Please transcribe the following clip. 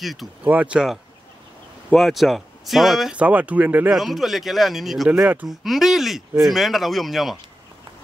Kitu. Wacha. Wacha. Sawa, Si wewe? Sawa tu, endelea tu. Kuna mtu aliekelea nini? Endelea tu. Mbili zimeenda na huyo mnyama.